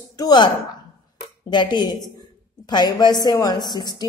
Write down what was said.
2R1, that is 5 by 7 60.